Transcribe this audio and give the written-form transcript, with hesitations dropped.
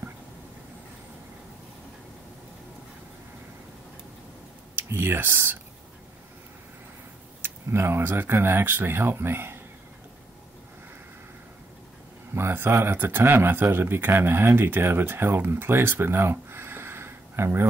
Yes. Now, is that going to actually help me? Well, I thought at the time, I thought it'd be kind of handy to have it held in place, but now I'm realizing.